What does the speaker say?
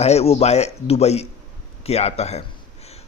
है वो bye Dubai के आता है।